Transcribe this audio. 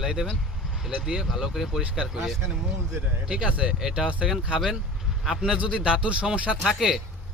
ফেলাই দেবেন, ফেলে দিয়ে ভালো করে পরিষ্কার করে, ঠিক আছে, এটা হচ্ছে খাবেন। আপনার যদি ধাতুর সমস্যা থাকে।